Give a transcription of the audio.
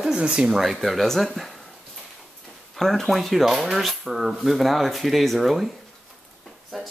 That doesn't seem right though, does it? $122 for moving out a few days early? Is that